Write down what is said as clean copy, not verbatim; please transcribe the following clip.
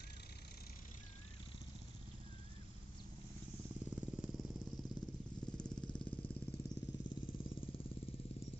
(no speech)